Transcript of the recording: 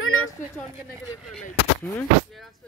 Switch on करने के लिए।